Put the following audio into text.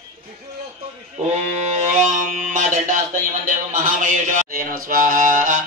ఓం దండాస్తయమం దేవం మహామయేషో స్వాహ.